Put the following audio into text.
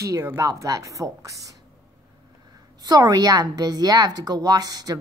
Hear about that fox. Sorry, I'm busy. I have to go wash the